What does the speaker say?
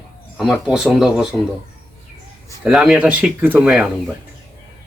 আমার পছন্দ অপছন্দ। তাহলে আমি একটা শিক্ষিত মেয়ে আনুন ভাই।